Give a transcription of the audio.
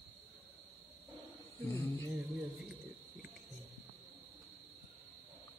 Vile vile.